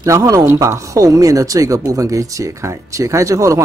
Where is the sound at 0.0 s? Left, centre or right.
Right.